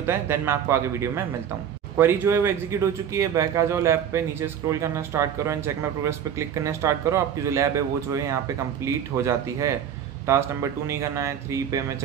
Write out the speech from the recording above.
होता है, then मैं आपको आगे वीडियो में मिलता हूँ। क्वेरी जो है वो एग्जीक्यूट हो चुकी है। बैक आ जाओ लैब पे, नीचे स्क्रॉल करना स्टार्ट करो and check my progress पे क्लिक करना स्टार्ट करो। आपकी जो लैब है वो जो है यहाँ पे कंप्लीट हो जाती है। टास्क नंबर 2 नहीं करना है, 3 पे मैं।